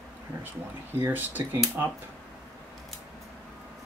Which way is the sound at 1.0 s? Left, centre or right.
Right.